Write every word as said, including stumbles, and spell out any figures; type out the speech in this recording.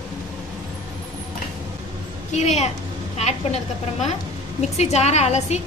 கீரையை ஆட் பண்ணதுக்கப்புறமா மிக்சி ஜாரை அலசி.